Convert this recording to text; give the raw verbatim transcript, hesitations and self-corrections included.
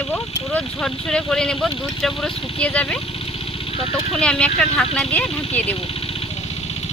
নেব, পুরো ঝরঝরে করে নেব, দুধটা পুরো শুকিয়ে যাবে। ততক্ষণে আমি একটা ঢাকনা দিয়ে ঢাকিয়ে দেবো।